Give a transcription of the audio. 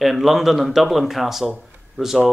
In London and Dublin Castle, resolved.